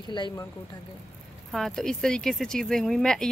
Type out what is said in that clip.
खिलाई माँ को उठा के। हाँ, तो इस तरीके से चीज़ें हुई। मैं।